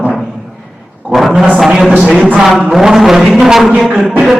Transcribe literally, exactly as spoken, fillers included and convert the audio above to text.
ഉറങ്ങി. ഉറങ്ങുന്ന സമയത്ത് ശൈത്താൻ മൂന്ന് വരിഞ്ഞു മുറുക്കിയ കെട്ട്.